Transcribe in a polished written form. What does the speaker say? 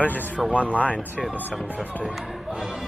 That was just for one line too, the 750.